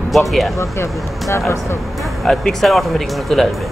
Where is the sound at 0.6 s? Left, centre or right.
Left.